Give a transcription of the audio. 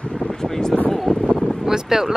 Which means the fort was built.